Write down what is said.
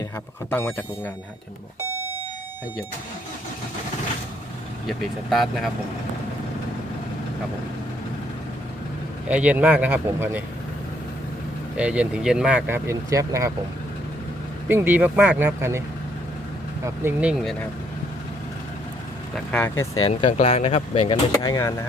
นะครับเขาตั้งมาจากโรงงานนะฮะจนบอก ให้เหยียบ เบรกสตาร์ทนะครับผม ครับผม แอร์เย็นมากนะครับผมคันนี้ แอร์เย็นถึงเย็นมากนะครับเอ็นเจฟนะครับผม วิ่งดีมากๆนะครับคันนี้ ครับนิ่งๆเลยนะครับ ราคาแค่แสนกลางๆนะครับ แบ่งกันไปใช้งานนะฮะ